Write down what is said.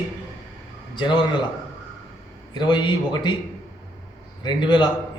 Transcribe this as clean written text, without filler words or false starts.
జనవరి నెల 21 2000.